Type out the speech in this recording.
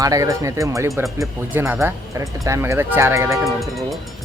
ಮಾಡಾಗ್ಯದ ಸ್ನೇಹಿತರೆ, ಮಳೆ ಬರಪ್ಲಿ ಪೂಜನ ಅದ. ಕರೆಕ್ಟ್ ಟೈಮ್ ಆಗ್ಯದ, 4 ಆಗ್ಯದ ನೋಡ್ತಿರ್ಬೋದು.